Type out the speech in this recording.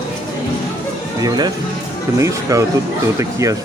Уявляєш? Книжка, отут отакі аж.